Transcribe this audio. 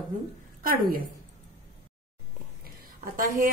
आपण काढूया. आता हे.